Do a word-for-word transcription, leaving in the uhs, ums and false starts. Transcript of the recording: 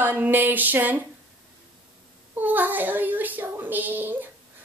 Nation. Why are you so mean?